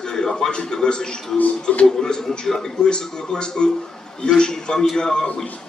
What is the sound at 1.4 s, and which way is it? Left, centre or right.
Speech, left.